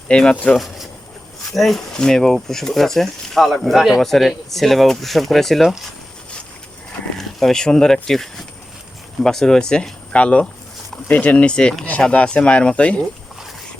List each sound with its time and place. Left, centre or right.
0.1 s speech: centre
1.5 s speech: centre
7.2 s speech: centre; by 13.0 s left